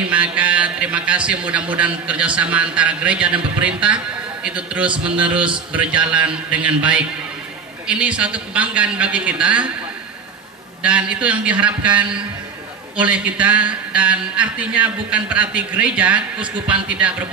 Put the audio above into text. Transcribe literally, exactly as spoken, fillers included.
Maka terima kasih, mudah-mudahan kerjasama antara gereja dan pemerintah itu terus-menerus berjalan dengan baik. Ini suatu kebanggaan bagi kita dan itu yang diharapkan oleh kita, dan artinya bukan berarti gereja keuskupan tidak berbuat.